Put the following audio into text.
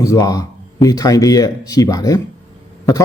စွာနေထိုင်လျက်ရှိပါတယ်။